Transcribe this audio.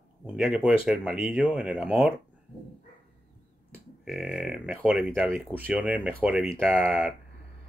Un día que puede ser malillo en el amor. Mejor evitar discusiones, mejor evitar.